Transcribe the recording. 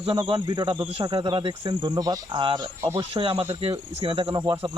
জনগণ, ভিডিওটা ধৈর্য সহকারে যারা দেখছেন ধন্যবাদ। আর অবশ্যই আমাদেরকে স্ক্রিনে দেখানো হোয়াটসঅ্যাপ।